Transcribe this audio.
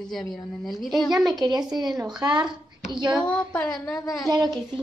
Ya vieron en el video. Ella me quería hacer enojar y yo... No, para nada. Claro que sí.